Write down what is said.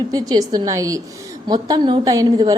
Prepare చేస్తున్నాయి. మొత్తం 108 వరకు.